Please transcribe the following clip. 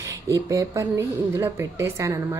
ఈ పేపర్ని ఇందులో పెట్టేశాను అనమాట.